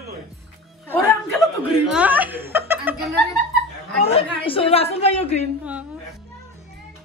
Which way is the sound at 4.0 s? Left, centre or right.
Left.